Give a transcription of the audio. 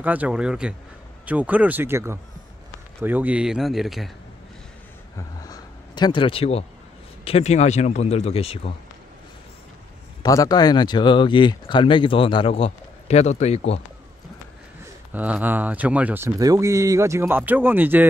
바깥쪽으로 이렇게 쭉 걸을 수 있게끔, 또 여기는 이렇게 텐트를 치고 캠핑 하시는 분들도 계시고, 바닷가에는 저기 갈매기도 나르고 배도 떠 있고, 정말 좋습니다. 여기가 지금 앞쪽은 이제